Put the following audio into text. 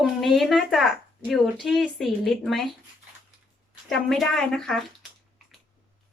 ถุงนี้น่าจะอยู่ที่ 4 ลิตรไหม จำไม่ได้นะคะ